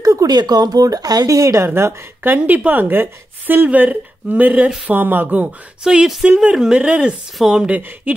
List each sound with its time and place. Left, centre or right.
0.0 s speech: right
1.7 s a woman's voice: right
2.3 s a woman's voice: right
3.6 s speech: right
5.9 s speech: centre
6.2 s speech: right
7.3 s a woman's voice: centre
7.6 s speech: right